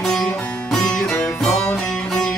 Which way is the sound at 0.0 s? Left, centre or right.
Centre.